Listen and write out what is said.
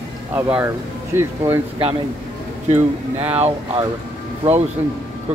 Of our cheese blintz coming to now our frozen.